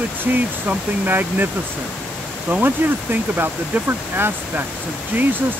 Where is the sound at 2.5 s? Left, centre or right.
Right.